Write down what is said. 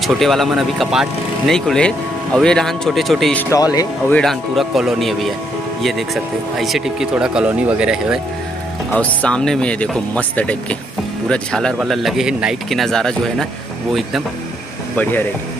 छोटे वाला मन अभी कपाट नहीं खुले हे। और ये डहान छोटे छोटे स्टॉल है और ये डहान पूरा कॉलोनी अभी है, ये देख सकते हो ऐसे टाइप की थोड़ा कॉलोनी वगैरह है। और सामने में ये देखो मस्त टाइप के पूरा झालर वाला लगे है। नाइट के नज़ारा जो है ना वो एकदम बढ़िया रहे।